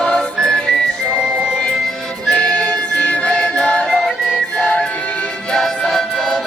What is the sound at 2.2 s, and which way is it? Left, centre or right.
Music, centre.